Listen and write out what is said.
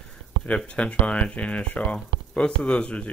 We'd have potential energy initial. Both of those are